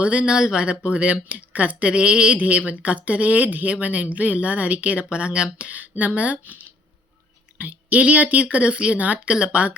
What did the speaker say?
ஒரு நாள் வரப்போகுது, கர்த்தரே தேவன், கர்த்தரே தேவன் என்று எல்லாரும் அறிக்கையிட போறாங்க. நம்ம எலியா தீர்க்கதரிசிய நாட்கள்ல.